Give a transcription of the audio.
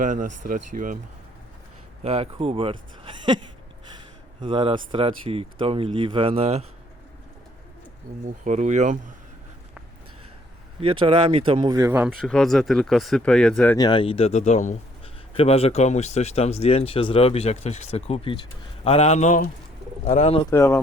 Wenę straciłem. Tak, Hubert. Zaraz straci kto mi wenę. Mu chorują. Wieczorami to mówię wam, przychodzę, tylko sypę jedzenia i idę do domu. Chyba że komuś coś tam zdjęcie zrobić, jak ktoś chce kupić. A rano to ja wam